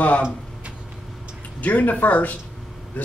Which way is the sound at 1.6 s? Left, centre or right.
Left.